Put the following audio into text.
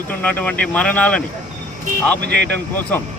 జరుగుతున్నటువంటి మరణాలని ఆపుచేయటం కోసం.